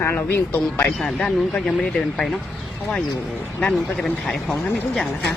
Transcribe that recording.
เราวิ่งตรงไปค่ะ ด้านนู้นก็ยังไม่ได้เดินไปเนาะเพราะว่าอยู่ด้านนู้นก็จะเป็นขายของนะมีทุกอย่างนะคะ